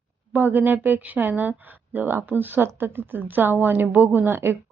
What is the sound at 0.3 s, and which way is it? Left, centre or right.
Speech, right.